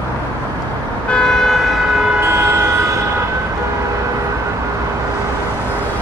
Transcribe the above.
(no speech)